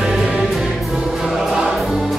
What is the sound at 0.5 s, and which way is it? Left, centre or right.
Music, centre.